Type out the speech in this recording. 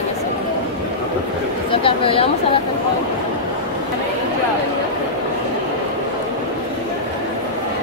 Pero ya vamos a la.